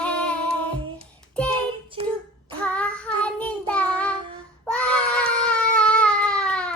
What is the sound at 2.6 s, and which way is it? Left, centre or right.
Child singing, centre.